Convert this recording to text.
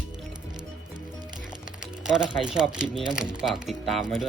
ก็ถ้าใครชอบคลิปนี้นะผมฝากติดตามไว้ด้วย